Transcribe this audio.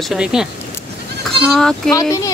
देखें। खा के।